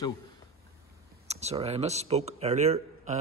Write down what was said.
So, sorry, I misspoke earlier.